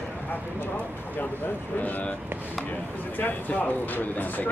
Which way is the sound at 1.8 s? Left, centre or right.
Left.